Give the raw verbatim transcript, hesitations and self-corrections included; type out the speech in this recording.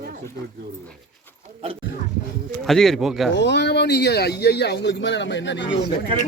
அதிகாரி போங்க. போங்க நீங்க. ஐயா, அவங்களுக்கு மேல நம்ம என்ன? நீங்க ஒண்ணு.